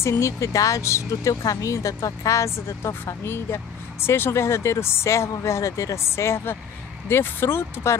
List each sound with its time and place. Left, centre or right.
0.0 s speech: left
1.4 s speech: left
6.0 s speech: left